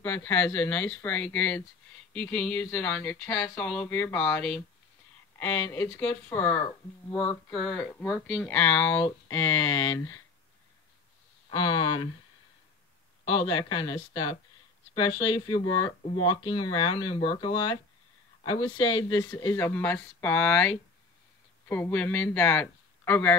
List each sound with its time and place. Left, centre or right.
0.0 s speech: centre
11.5 s speech: left
13.2 s speech: left
18.8 s speech: centre